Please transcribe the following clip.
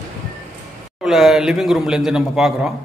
உள்ள லிவிங் ரூம்லேருந்து நம்ம பார்க்குறோம்.